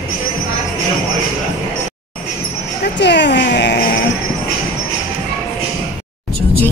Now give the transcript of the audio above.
多謝。